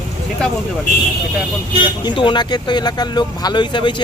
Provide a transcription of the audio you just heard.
সেটা বলতে পারছি না, সেটা এখন কি এখন। কিন্তু ওনাকে তো এলাকার লোক ভালো হিসাবেই।